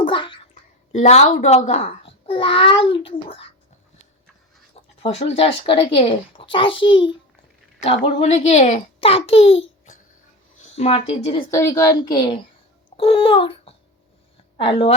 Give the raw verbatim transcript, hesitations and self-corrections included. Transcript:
লাউ ডগা। লাল দুগা। ফসল চাষ করে কে? চাষি। কাপড় বোনে কে? তাঁতি। মাটির জিনিস তৈরি করেন কে? কুমোর। আর লোহা।